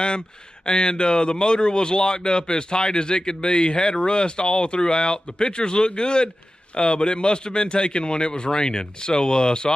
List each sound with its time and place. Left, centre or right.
0.7 s speech: left